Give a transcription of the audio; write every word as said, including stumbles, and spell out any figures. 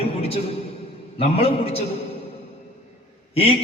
കുടിച്ചത്, നമ്മളും കുടിച്ചത്. ഈ.